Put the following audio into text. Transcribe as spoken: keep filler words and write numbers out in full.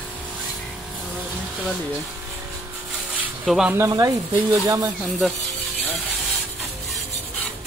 नीचे वाली है। तो हमने मंगाई सही हो जा मैं अंदर।